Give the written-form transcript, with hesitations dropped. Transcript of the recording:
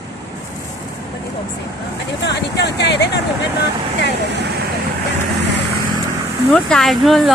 วันนี้60เนาะอันนี้ก็อันนี้เจ้าใจได้เนาะลูกแม่นบ่ใจเลย หนูจ่ายเงินเหรอ